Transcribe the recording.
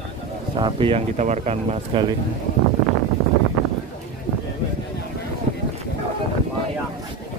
Sapi yang ditawarkan Mas Galih.